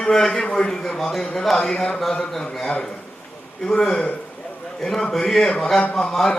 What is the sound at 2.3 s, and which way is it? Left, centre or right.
A man's voice, centre.